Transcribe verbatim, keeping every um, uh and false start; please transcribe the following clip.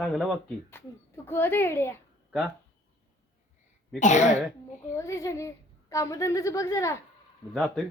चांगलं वाक्य. तू खत येड्या. का मी कोण आहे? मग त्याच्याने कामधंद्याचं बघ जरा. जातोय.